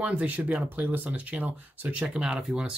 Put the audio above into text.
Ones, they should be on a playlist on this channel, so check them out if you want to see.